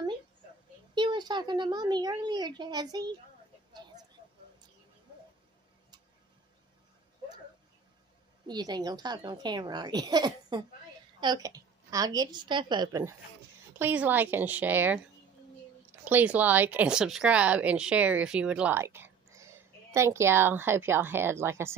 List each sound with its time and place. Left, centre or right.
0.9 s a woman's voice: centre
8.5 s a woman's voice: centre